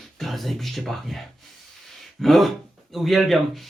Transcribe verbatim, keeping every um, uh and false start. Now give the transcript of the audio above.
Ale zajebiście pachnie. No, uwielbiam.